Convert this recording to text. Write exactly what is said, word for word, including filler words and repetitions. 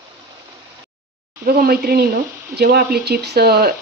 बघा मैत्रिणींनो, जेव्हा आपले चिप्स.